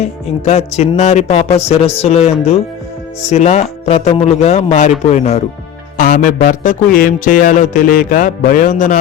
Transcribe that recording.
ఇంకా చిన్నారి పాప శిరస్సుల యందు శిలాప్రతములుగా మారిపోయినారు. ఆమె భర్తకు ఏం చేయాలో తెలియక భయాందోళన.